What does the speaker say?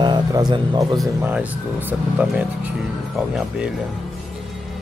Trazendo novas imagens do sepultamento de Paulinho Abelha.